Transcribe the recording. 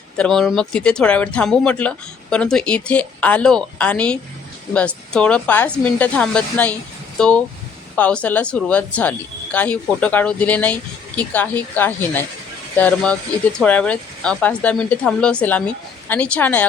तर म्हणून मग तिथे थोडा वेळ थांबू म्हटलं. परंतु इथे आलो आणि बस थोडं 5 मिनटं थांबत नाही तो पावसाला सुरुवात झाली. काही फोटो काढू दिले नाही की काही काही नाही. तर मग इथे थोडा वेळ 5-10 मिनटं थांबलो असेल आम्ही आणि छान आहे.